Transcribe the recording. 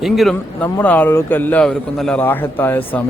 എങ്കിലും നമ്മുടെ ആളുകൾക്ക് എല്ലാവർക്കും നല്ല റാഹത്തായ സമയം.